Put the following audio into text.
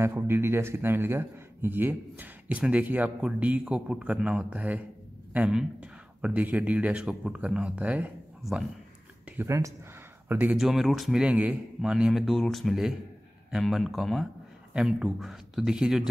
F of D D dash कितना मिल गया ये। इसमें देखिए आपको d को पुट करना होता है m और देखिए d dash को पुट करना होता है 1। ठीक है फ्रेंड्स, और देखिए जो हमें रूट्स मिलेंगे, मानिए हमें दो रूट्स मिले m1, m2, तो देखिए जो